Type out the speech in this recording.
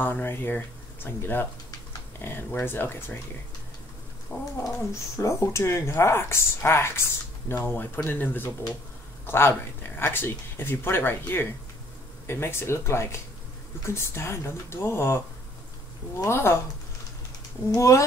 On right here, so I can get up. And where is it? Okay, it's right here. Oh, I'm floating. Hacks! Hacks! No, I put an invisible cloud right there. Actually, if you put it right here, it makes it look like you can stand on the door. Whoa! Whoa!